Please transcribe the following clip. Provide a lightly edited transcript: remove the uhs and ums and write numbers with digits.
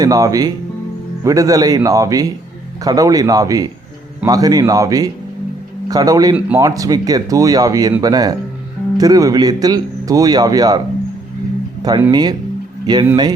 ஆவி, விடுதலையின் ஆவி, கடவுளின் ஆவி, மகனின் ஆவி, கடவுளின் மாட்சிமிக்க தூயாவி என்பன திருவிவிலியத்தில் தூயாவியார் தண்ணீர், எண்ணெய்.